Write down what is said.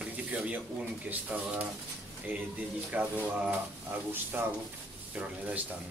Principio había un que estaba dedicado a Gustavo, pero en realidad están.